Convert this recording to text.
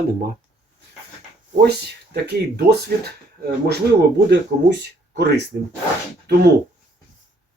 Нема. Ось такий досвід, можливо, буде комусь корисним. Тому.